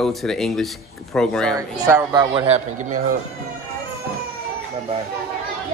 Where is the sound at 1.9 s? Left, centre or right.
Centre.